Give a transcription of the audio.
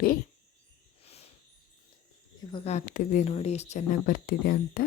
ಇವಾಗ ಆಗ್ತಿದೆ ನೋಡಿ ಎಷ್ಟು ಚೆನ್ನಾಗಿ ಬರ್ತಿದೆ ಅಂತ.